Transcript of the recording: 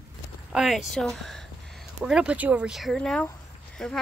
Alright, so we're gonna put you over here now.